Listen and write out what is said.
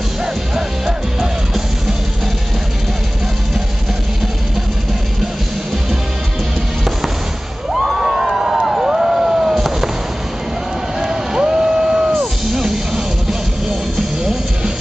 Snowy owl above the water.